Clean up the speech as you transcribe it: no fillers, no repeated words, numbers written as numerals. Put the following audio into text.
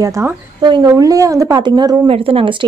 தான். ஸோ இங்கே உள்ளேயே வந்து பார்த்திங்கன்னா ரூம் எடுத்து நாங்கள் ஸ்டே.